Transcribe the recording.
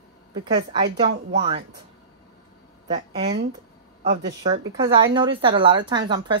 Because I don't want the end of the shirt, because I noticed that a lot of times I'm pressing.